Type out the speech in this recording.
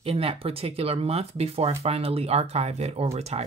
in that particular month before I finally archive it or retire.